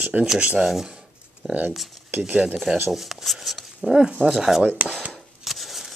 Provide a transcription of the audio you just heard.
Interesting. Get in the castle. That's a highlight.